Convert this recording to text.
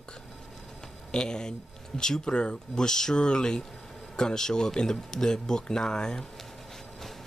And Jupiter was surely gonna show up in the book 9.